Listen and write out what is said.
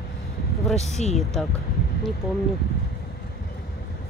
В России так, не помню.